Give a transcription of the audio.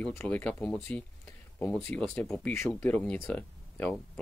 Člověka pomocí vlastně popíšou ty rovnice. Jo?